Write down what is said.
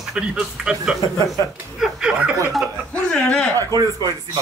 かりやすかった。これだよね。はい、これです、これです。今。